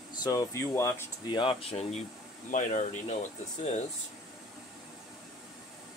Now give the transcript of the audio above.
So if you watched the auction, you might already know what this is.